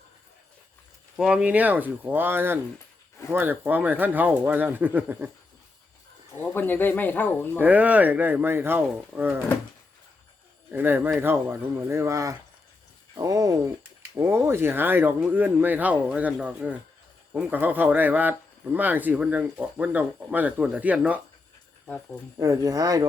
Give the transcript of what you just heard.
พอมีแนวสิขอท่านพ่อจะขอไม้ขั้นเท่าว่าท่าน โอ้เพิ่นอยากได้ไม้เท่าแม่นบ่ เอออยากได้ไม้เท่า เอออยากได้ไม้เท่าว่าผมก็เลยว่า โอ้โอ้ยสิหาให้ดอกมืออื่นไม่เท่าว่าท่านดอกเออผมก็เข้าได้ว่ามันมาจังซี่เพิ่นจังออกเพิ่นต้องออกมาจากต้นตะเคียนเนาะ ครับผม เออสิหาให้ดอก